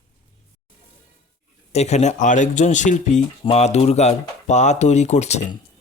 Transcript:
এখানে আরেকজন শিল্পী মা দুর্গার পা তৈরি করছেন।